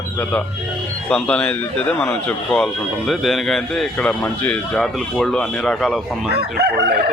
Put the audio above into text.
పెద్ద సంత అనేది అయితే మనం చెప్పుకోవాల్సి ఉంటుంది. దేనికైతే ఇక్కడ మంచి జాతుల కోళ్ళు, అన్ని రకాలకు సంబంధించిన కోళ్ళు అయితే.